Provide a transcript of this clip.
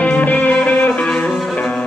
(no speech)